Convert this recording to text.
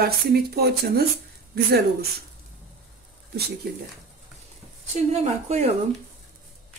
Simit poğaçanız güzel olur. Bu şekilde. Şimdi hemen koyalım.